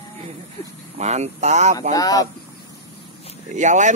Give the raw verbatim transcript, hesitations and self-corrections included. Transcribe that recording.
Mantap, mantap. Yang lain.